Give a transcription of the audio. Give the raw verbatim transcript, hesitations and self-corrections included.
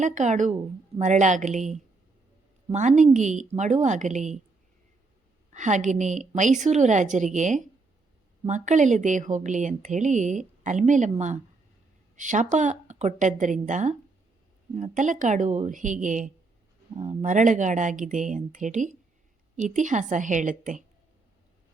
ತಲಕಾಡು ಮರಳಾಗಲಿ, ಮಾನಂಗಿ ಮಡುವಾಗಲಿ, ಹಾಗೆಯೇ ಮೈಸೂರು ರಾಜರಿಗೆ ಮಕ್ಕಳಿಲ್ಲದೆ ಹೋಗಲಿ ಅಂಥೇಳಿ ಅಲಮೇಲಮ್ಮ ಶಾಪ ಕೊಟ್ಟದ್ದರಿಂದ ತಲಕಾಡು ಹೀಗೆ ಮರಳುಗಾಡಾಗಿದೆ ಅಂಥೇಳಿ ಇತಿಹಾಸ ಹೇಳುತ್ತೆ.